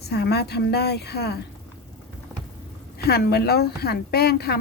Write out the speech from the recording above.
สามารถทำได้ค่ะ หั่นเหมือนเราหั่นแป้งทำ